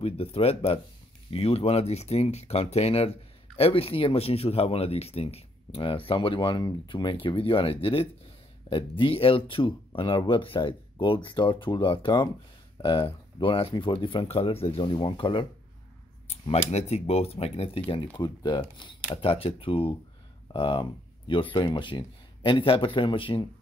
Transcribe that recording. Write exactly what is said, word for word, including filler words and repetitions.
With the thread, but you use one of these things, containers. Every single machine should have one of these things. Uh, somebody wanted me to make a video and I did it. A D L two on our website, gold star tool dot com. Uh, don't ask me for different colors. There's only one color. Magnetic, both magnetic, and you could uh, attach it to um, your sewing machine. Any type of sewing machine.